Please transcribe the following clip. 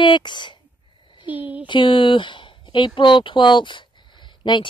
To April 12th, 19.